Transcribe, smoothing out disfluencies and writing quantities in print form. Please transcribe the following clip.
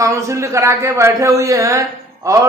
Council करा के बैठे हुए हैं और।